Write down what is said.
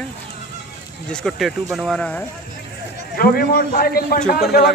जिसको टैटू बनवाना है जो भी मोटरसाइकिल चौपन में।